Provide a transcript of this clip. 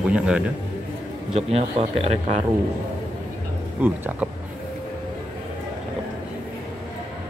Punya nggak ada. Joknya pakai Recaro. Cakep. Cakep.